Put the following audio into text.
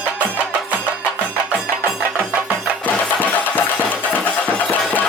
(no speech)